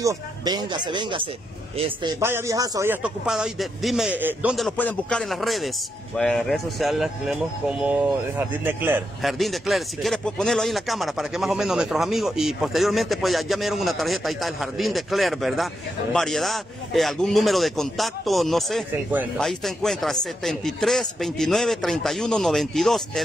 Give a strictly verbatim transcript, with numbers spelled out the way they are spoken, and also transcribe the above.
Véngase, véngase. Este, vaya viejazo, ahí está ocupado ahí. De, dime, eh, ¿dónde lo pueden buscar en las redes? Bueno, en las redes sociales las tenemos como el Jardín de Claire. Jardín de Claire, si sí. Quieres ponerlo ahí en la cámara para que más o menos nuestros amigos, y posteriormente pues ya, ya me dieron una tarjeta, ahí está el Jardín de Claire, ¿verdad? Sí. Variedad, eh, algún número de contacto, no sé. Ahí se encuentra. Ahí se encuentra, setenta y tres, veintinueve, treinta y uno, noventa y dos.